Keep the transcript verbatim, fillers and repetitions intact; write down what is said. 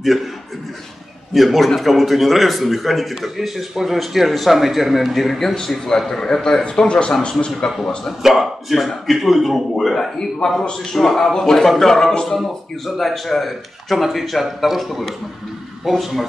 Нет, нет, может быть, кому-то не нравится, но механики так. Здесь используются те же самые термины дивергенции и флаттер. Это в том же самом смысле, как у вас, да? Да, здесь Понятно. И то, и другое. Да, и вопрос еще, а вот, вот когда работа... постановки задача, в чем отличие от того, что вы рассмотрели? Полностью.